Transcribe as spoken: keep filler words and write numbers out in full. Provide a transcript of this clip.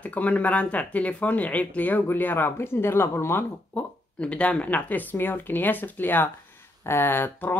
نعطيكم النمرة نتاع التليفون، يعيط ليا ويقول لي راه بغيت ندير l'abonnement، نبدا نعطيه السمية والكنية، صيفط ليا آه.